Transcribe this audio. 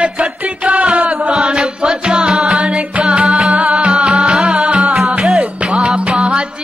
खटका गान बजान का। बाबा।